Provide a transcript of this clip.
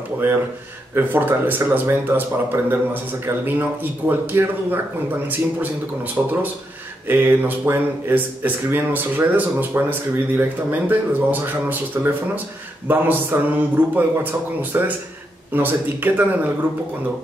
Poder fortalecer las ventas, para aprender más acerca del vino, y cualquier duda cuentan 100% con nosotros. Nos pueden escribir en nuestras redes o nos pueden escribir directamente. Les vamos a dejar nuestros teléfonos. Vamos a estar en un grupo de WhatsApp con ustedes. Nos etiquetan en el grupo cuando